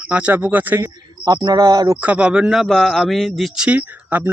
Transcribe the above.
আঁচা পোকা থেকে আপনারা রক্ষা পাবেন না, বা আমি দিচ্ছি। আপনার।